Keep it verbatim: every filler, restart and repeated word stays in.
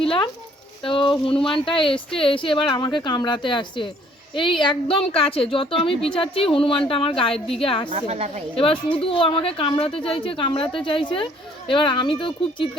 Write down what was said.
ছিলাম তো হনুমানটা এসছে, এসে এবার আমাকে কামড়াতে আসছে। এই একদম কাছে, যত আমি পিছাচ্ছি হনুমানটা আমার গায়ের দিকে আসছে। এবার শুধু ও আমাকে কামড়াতে চাইছে, কামড়াতে চাইছে। এবার আমি তো খুব চিৎকার।